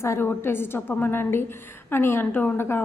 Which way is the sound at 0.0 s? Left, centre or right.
Left.